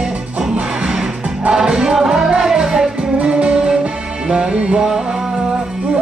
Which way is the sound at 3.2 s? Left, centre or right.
Right.